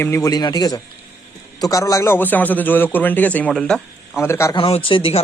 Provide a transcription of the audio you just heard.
এমনি বলি না, ঠিক আছে। তো কারো লাগলে অবশ্যই আমার সাথে যোগাযোগ করবেন, ঠিক আছে। এই মডেলটা আমাদের কারখানা হচ্ছে দীঘা।